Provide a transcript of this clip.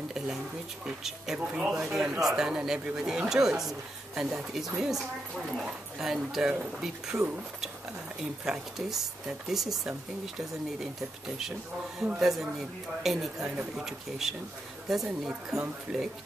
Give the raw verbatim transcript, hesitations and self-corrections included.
A language which everybody understands and everybody enjoys, and that is music. And uh, we proved uh, in practice that this is something which doesn't need interpretation, doesn't need any kind of education, doesn't need conflict.